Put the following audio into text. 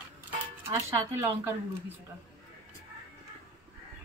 আর সাথে লঙ্কার গুঁড়ো কিছুটা।